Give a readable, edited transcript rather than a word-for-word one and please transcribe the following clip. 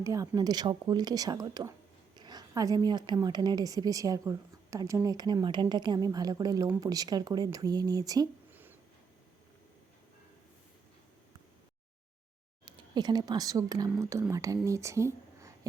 আপনাদের সকলকে স্বাগত। আজ আমি একটা মাটনের রেসিপি শেয়ার করব। তার জন্য এখানে মাটনটাকে আমি ভালো করে লোম পরিষ্কার করে ধুয়ে নিয়েছি। এখানে 500 গ্রাম মতন মাটন নিয়েছি।